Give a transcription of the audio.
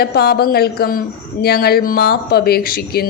പാപങ്ങൾക്കും ഞങ്ങൾ മാപ്പപേക്ഷിക്കുന്നു.